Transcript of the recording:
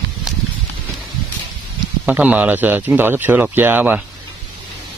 Mắt nó mờ là chứng tỏ sắp sửa lột da bà.